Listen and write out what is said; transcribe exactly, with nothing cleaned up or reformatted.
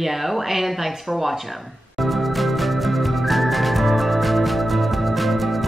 And thanks for watching.